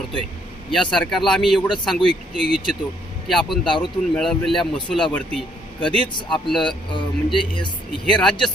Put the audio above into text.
करतोय. या सरकारला आम्ही एवढंच सांगू इच्छितो की आपण दारूतून मिळवलेल्या महसुलावरती कधीच आपलं म्हणजे हे राज्य.